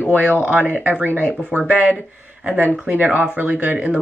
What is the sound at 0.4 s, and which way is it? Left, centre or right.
Speech, right.